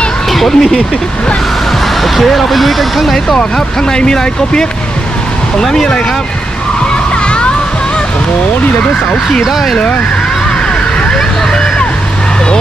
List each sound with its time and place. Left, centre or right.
0.3 s speech: centre
2.2 s speech: centre
3.5 s speech: centre